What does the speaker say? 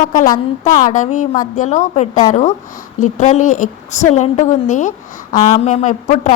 చుట్టుపక్కలంతా అడవి మధ్యలో పెట్టారు. లిటరలీ ఎక్సలెంట్గా ఉంది. మేము ఎప్పుడు ట్రై.